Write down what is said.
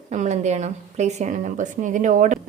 നമ്മൾ എന്ത് ചെയ്യണം? പ്ലേസ് ചെയ്യണം നമ്പേഴ്സിന്. ഇതിന്റെ ഓർഡർ.